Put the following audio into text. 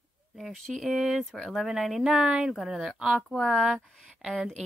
There she is for $11.99. We've got another aqua and a